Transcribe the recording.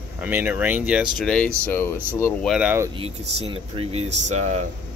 I mean, it rained yesterday, so it's a little wet out. You could see in the previous